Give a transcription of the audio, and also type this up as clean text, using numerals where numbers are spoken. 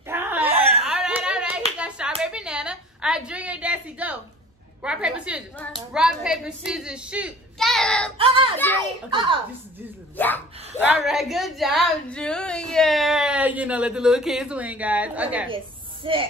All right. He got strawberry banana. All right, Junior and Dassy, go. Rock, paper, scissors. Rock, paper, scissors, shoot. All right, good job, Junior. You know, let the little kids win, guys. Okay. Get sick.